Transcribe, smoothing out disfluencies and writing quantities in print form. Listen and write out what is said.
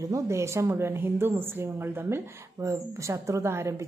ദേശം മുഴുവൻ ഹിന്ദു മുസ്ലിമുകൾ തമ്മിൽ ശത്രുത ആരംഭിച്ചു.